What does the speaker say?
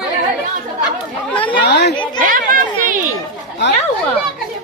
क्या हुआ?